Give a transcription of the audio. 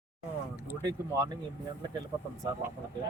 డ్యూటీకి మార్నింగ్ 8 గంటలకు వెళ్ళిపోతాం సార్ లోపలికి.